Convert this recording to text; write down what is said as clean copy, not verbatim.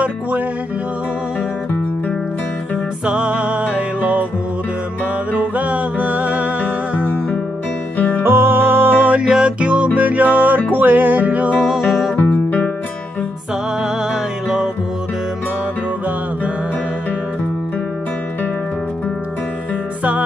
Coelho sai logo de madrugada. Olha que o melhor coelho sai logo de madrugada. Sai.